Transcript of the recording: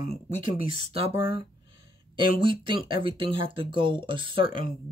We can be stubborn and we think everything has to go a certain